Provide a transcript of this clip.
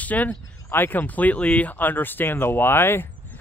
I completely understand the why.